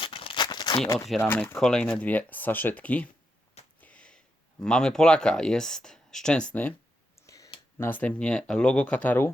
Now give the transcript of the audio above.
I otwieramy kolejne dwie saszetki. Mamy Polaka, jest Szczęsny. Następnie logo Kataru.